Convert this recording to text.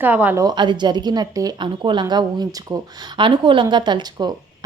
కావాలో అది జరిగినట్టే అనుకూలంగా ఊహించుకో, అనుకూలంగా తలుచుకో.